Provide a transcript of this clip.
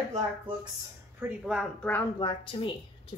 Black looks pretty brown black to me, to